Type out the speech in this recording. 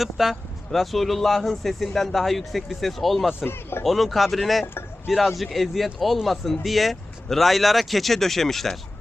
Da Resulullah'ın sesinden daha yüksek bir ses olmasın, onun kabrine birazcık eziyet olmasın diye raylara keçe döşemişler.